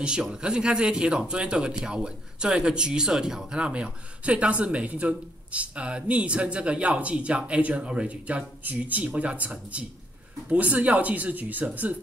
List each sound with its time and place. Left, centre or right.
0.0 s speech: centre